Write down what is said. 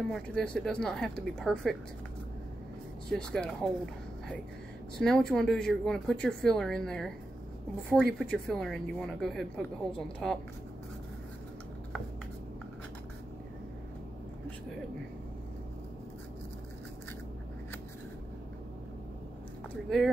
Similar to this, it does not have to be perfect. It's just got to hold. Hey, so now what you want to do is you're going to put your filler in there. Before you put your filler in, you want to go ahead and poke the holes on the top. Just go ahead and through there.